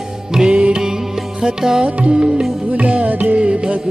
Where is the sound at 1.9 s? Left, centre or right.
Right.